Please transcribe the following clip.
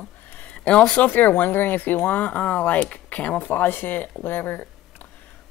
And also, if you're wondering if you want, like, camouflage it, whatever.